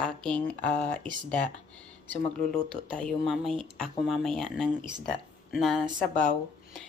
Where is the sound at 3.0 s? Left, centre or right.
Centre.